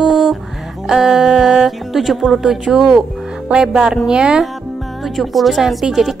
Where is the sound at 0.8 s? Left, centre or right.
Centre.